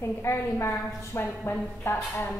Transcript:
I think early March when that